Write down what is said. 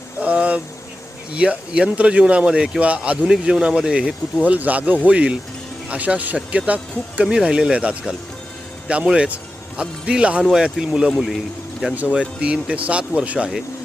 यंत्र जीवनामध्ये किंवा आधुनिक जीवनामध्ये हे कुतूहल जागं होईल अशा शक्यता खूप कमी राहिलेल्या आहेत आजकाल. त्यामुळेच अगदी लहान वयातील मुलं मुली, ज्यांचं वय 3 ते 7 वर्ष आहे.